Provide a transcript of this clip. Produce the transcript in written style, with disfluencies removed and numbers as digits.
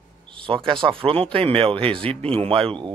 Só que essa flor não tem mel, resíduo nenhum, mas